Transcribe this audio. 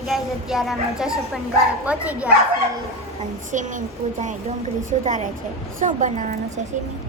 Guys, અત્યારે અમે જશુભાઈ ઘરે પહોંચી ગયા છીએ અને સિમીન પૂજા ડુંગળી સુધારે છે. શું બનાવવાનું છે, સિમી?